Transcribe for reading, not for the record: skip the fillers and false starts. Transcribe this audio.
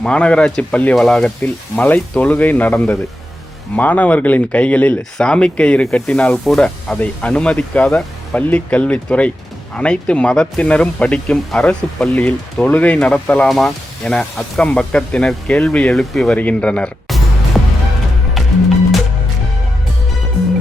மாநகராட்சி பள்ளி வளாகத்தில் மலை தொழுகை நடந்தது. மாணவர்களின் கைகளில் சாமி கயிறு கட்டினால் கூட அதை அனுமதிக்காத பள்ளி கல்வித்துறை அனைத்து மதத்தினரும் படிக்கும் அரசு பள்ளியில் தொழுகை நடத்தலாமா என அக்கம் பக்கத்தினர் கேள்வி எழுப்பி வருகின்றனர்.